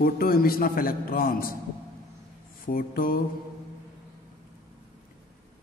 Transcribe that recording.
Photo emission of electrons, photo.